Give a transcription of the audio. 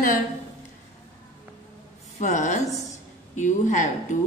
First, you have to